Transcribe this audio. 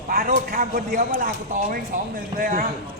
ปาโรดข้ามคนเดียวเวลากูต่อแม่ง2-1เลยอะ